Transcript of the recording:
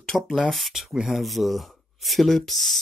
Top left, we have a Philips.